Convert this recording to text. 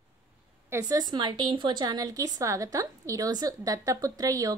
SS multi info ఛానల్కి స్వాగతం. ఈరోజు దత్తపుత్ర యోగ.